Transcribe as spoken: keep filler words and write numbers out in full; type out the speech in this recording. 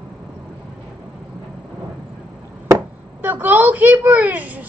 The goalkeeper is just